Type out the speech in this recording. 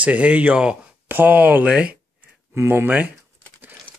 To hear your poorly mummy.